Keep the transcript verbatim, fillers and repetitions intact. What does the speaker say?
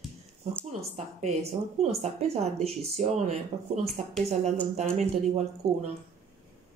Qualcuno sta appeso, qualcuno sta appeso alla decisione, qualcuno sta appeso all'allontanamento di qualcuno.